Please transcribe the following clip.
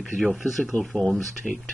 Because your physical forms take